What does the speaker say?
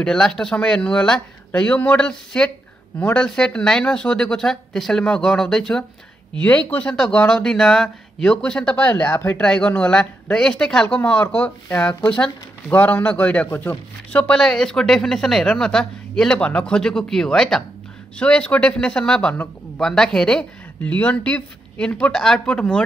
Video लास्टसम्म हेर्नु होला। र यो मोडल सेट 9मा सोधेको छ, त्यसैले म गराउँदैछु। यही क्वेसन त गराउँदिनँ, यो क्वेसन तपाईँहरूले आफै ट्राई गर्नुहोला र यस्तै खालको म अर्को क्वेसन गराउन गइरहेको छु। सो पहिला यसको डेफिनेसन हेरौँ न त, यसले भन्न खोजेको के हो है त। सो यसको डेफिनेसनमा भन्दाखेरि लियोन्टिफ इनपुट आउटपुट।